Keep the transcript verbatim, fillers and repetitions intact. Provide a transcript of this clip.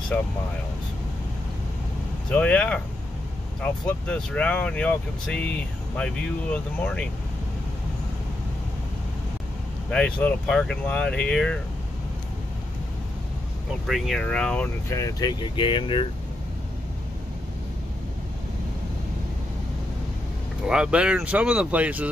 Some miles. So yeah, I'll flip this around. Y'all can see my view of the morning. Nice little parking lot here. We'll bring you around and kind of take a gander. A lot better than some of the places.